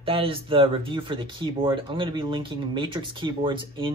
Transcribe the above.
That is the review for the keyboard. I'm going to be linking Matrix keyboards in